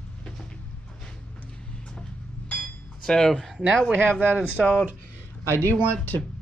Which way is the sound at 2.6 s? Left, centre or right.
Centre.